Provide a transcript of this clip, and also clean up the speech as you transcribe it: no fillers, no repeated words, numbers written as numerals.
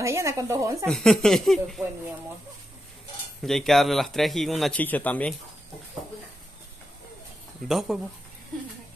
Se llena con 2 onzas. Pues fue, mi amor. Ya hay que darle las tres y una chicha también. Dos huevos.